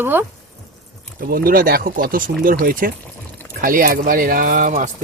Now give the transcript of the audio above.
তো বন্ধুরা দেখো কত সুন্দর হয়েছে, খালি একবার এরম আস্তে।